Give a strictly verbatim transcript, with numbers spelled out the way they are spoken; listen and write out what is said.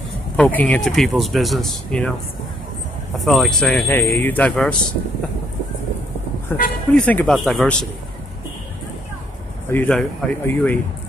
Poking into people's business, you know. I felt like saying, hey, are you diverse? What do you think about diversity? Are you di- are, are you a